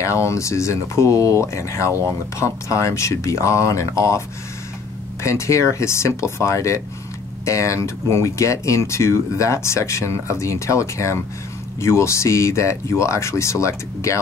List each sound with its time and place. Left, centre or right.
0.0 s speech: left
5.2 s speech: left